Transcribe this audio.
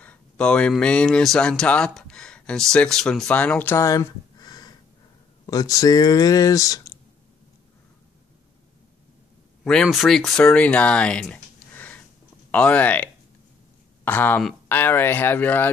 Bowie Main is on top, and sixth and final time. Let's see who it is. Ram Freak 39. Alright. I already have your